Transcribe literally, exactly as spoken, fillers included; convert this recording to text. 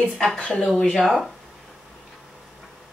It's a closure.